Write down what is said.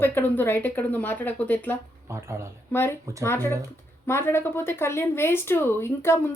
ఎక్కడుందో రైట్ ఎక్కడుందో మాట్లాడకపోతే ఎట్లా? మాట్లాడాలి. మరి మాట్లాడకపోతే కళ్యాణ్ వేస్ట్. ఇంకా ముందు.